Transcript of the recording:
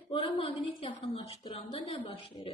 Ora maqnit yaxınlaşdıranda nə baş verir?